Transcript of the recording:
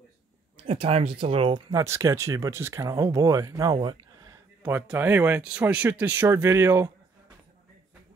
At times it's a little, not sketchy, but just kind of, oh boy, now what? But anyway, just want to shoot this short video.